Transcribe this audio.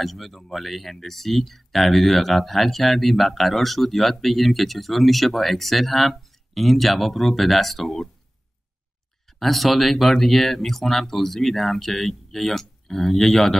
مجموعه دنباله هندسی در ویدیو قبل حل کردیم و قرار شد یاد بگیریم که چطور می‌شه با اکسل هم این جواب رو به دست آورد. من سوال یک بار دیگه می‌خونم، توضیح می‌دم که یه.